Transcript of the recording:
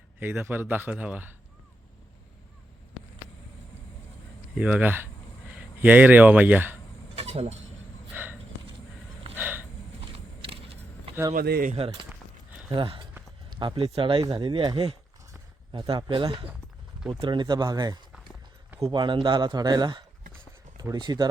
एकदा परत दाखवत हवा. हे बघा, याय रेवा मैया. चला, नर्मदे हर. चला, आपली चढाई झालेली आहे. आता आपल्याला उतरणीचा भाग आहे. खूप आनंद आला चढायला. थोडीशी जरा.